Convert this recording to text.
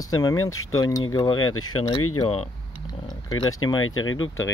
Единственный момент, что не говорят еще на видео, когда снимаете редуктор,